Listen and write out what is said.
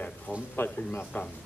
ของประติมากรรม